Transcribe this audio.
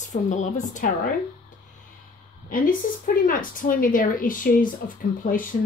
From the Lover's Tarot. And this is pretty much telling me there are issues of completion.